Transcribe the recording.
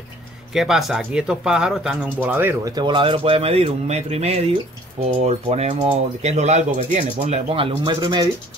¿Qué pasa? Aquí estos pájaros están en un voladero. Este voladero puede medir 1,5 metros por, ponemos, que es lo largo que tiene, pónganle 1,5 metros.